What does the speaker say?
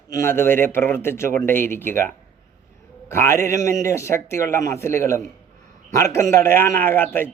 വരെ പ്രവർത്തിച്ചു കൊണ്ടേയിരിക്കുക. കാരിരുമ്പിന്റെ ശക്തിയുള്ള മസിലുകളും ആർക്കും തടയാനാകാത്ത.